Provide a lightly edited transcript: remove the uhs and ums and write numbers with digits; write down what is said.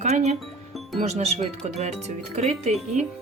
Можна швидко дверцю відкрити і